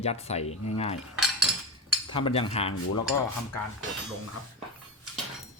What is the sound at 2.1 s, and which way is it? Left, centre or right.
Speech, centre.